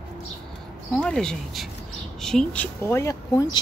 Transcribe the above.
Olha, gente. Gente, olha a quantidade.